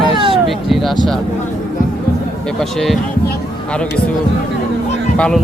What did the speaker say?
বিক্রির আশা। এপাশে আরো কিছু পালন।